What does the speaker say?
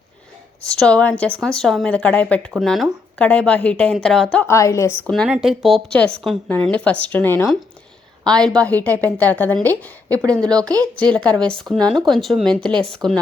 Stove on చేసుకొని stove మీద కడాయి పెట్టుకున్నాను. కడాయి బాగా హీట్ అయిన తర్వాత ఆయిల్ వేసుకున్నాను. అంటే పోపు చేసుకుంటున్నానండి ఫస్ట్ నేను. ఆయిల్ బాగా హీట్ అయిపోయిన తర్వాత కదండి, ఇప్పుడు ఇందులోకి జీలకర్ర వేసుకున్నాను, కొంచెం మెంతులు వేసుకున్నాను.